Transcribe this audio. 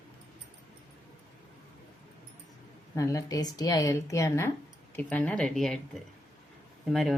நல்லா டேஸ்டியாக ஹெல்த்தியான டிஃபனை ரெடி ஆகிடுது. இது மாதிரி.